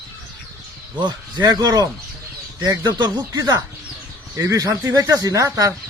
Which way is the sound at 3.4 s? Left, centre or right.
Right.